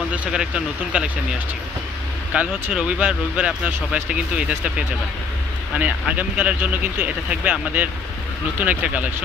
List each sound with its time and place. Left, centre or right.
0.1 s speech: centre
2.3 s speech: centre
8.5 s speech: centre